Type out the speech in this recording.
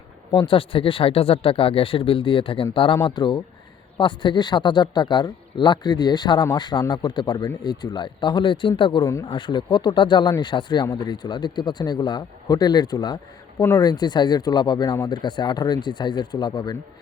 50 থেকে 60 হাজার টাকা গ্যাসের বিল দিয়ে থাকেন, তারা মাত্র 5 থেকে 7 হাজার টাকার লাকড়ি দিয়ে সারা মাস রান্না করতে পারবেন এই চুলায়। তাহলে চিন্তা করুন আসলে কতটা জ্বালানি সাশ্রয়ী আমাদের এই চুলা। দেখতে পাচ্ছেন এগুলা হোটেলের চুলা, 15 ইঞ্চি সাইজের চুলা পাবেন আমাদের কাছে, 18 ইঞ্চি সাইজের চুলা পাবেন।